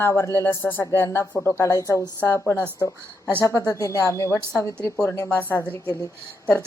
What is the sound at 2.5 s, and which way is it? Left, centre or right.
Speech, left.